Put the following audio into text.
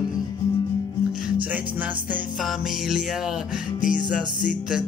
Среќна сте фамилија и за сите.